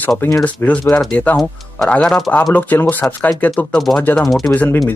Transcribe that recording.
Shopping videos वगैरह देता हूँ। और अगर आप लोग चैनल को सब्सक्राइब करते हो तो बहुत ज़्यादा मोटिवेशन भी मिलता।